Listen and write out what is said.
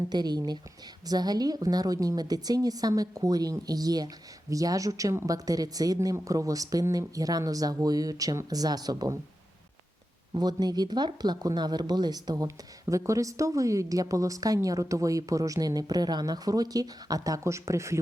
Дизентерійних. Взагалі, в народній медицині саме корінь є в'яжучим, бактерицидним, кровоспинним і ранозагоюючим засобом. Водний відвар плакуна верболистого використовують для полоскання ротової порожнини при ранах в роті, а також при флюсі.